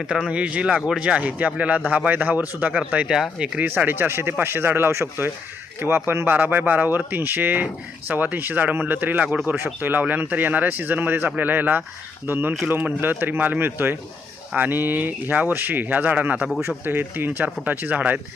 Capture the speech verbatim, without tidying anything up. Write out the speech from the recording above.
मित्रांनो, ही जी लागवड जी आहे ती आपल्याला दहा बाय दहावर सुद्धा करता येत्या. एकरी साडेचारशे ते पाचशे झाडं लावू शकतोय किंवा आपण बारा बाय बारावर तीनशे सव्वा तीनशे झाडं म्हटलं तरी लागवड करू शकतोय. लावल्यानंतर येणाऱ्या सीझनमध्येच आपल्याला याला दोन दोन किलो म्हटलं तरी माल मिळतोय. आणि ह्या वर्षी ह्या झाडांना आता बघू शकतो, हे तीन चार फुटाची झाडं आहेत.